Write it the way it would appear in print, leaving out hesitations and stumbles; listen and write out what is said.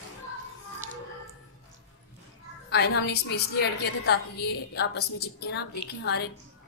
Oil हमने इसमें इसलिए ऐड किया था ताकि ये आपस में चिपके ना। आप देखें हर एक।